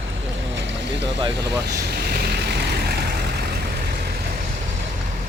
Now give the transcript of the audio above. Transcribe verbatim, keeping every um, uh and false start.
Nandito na tayo sa labas.